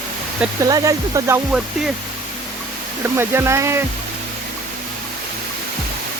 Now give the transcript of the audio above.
तर चला गाईज, आता जाऊ वरती, इकडे मजा नाही.